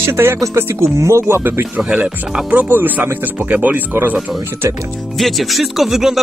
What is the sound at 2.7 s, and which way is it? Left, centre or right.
Speech, right.